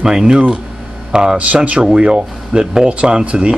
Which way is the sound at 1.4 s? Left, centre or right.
Right.